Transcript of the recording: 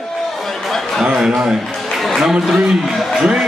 All right, all right. Number 3, Dream.